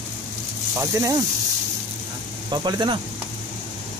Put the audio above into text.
Palitan na yan. Papalitan na.